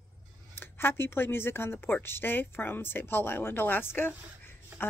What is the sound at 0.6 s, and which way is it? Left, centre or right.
Speech, left.